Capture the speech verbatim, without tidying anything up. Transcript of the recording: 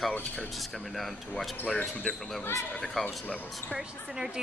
College coaches coming down to watch players from different levels at the college levels. First, just introduce.